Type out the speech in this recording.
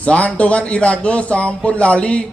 Santukan iraga sampun lali.